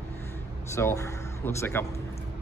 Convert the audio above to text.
So looks like a